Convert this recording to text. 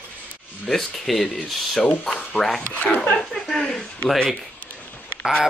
This kid is so cracked out. Like, I